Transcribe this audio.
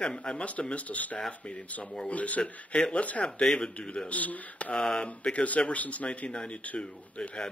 I must have missed a staff meeting somewhere where they said, hey, let's have David do this. Because ever since 1992, they've had